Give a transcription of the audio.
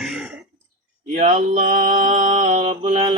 ইয়া আল্লাহ রাব্বুল।